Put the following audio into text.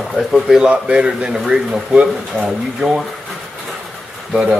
They're supposed to be a lot better than the original equipment, U-joint. But